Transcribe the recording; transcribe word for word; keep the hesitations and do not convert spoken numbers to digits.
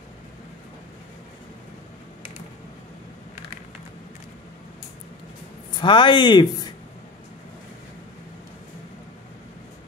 Five.